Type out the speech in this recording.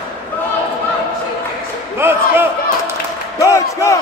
Taçka! Taçka!